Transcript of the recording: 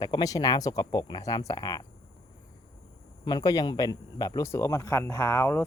แต่ก็ไม่ใช่น้ำสกปรกนะน้ำสะอาด มันก็ยังเป็นแบบรู้สึกว่ามันคันเท้า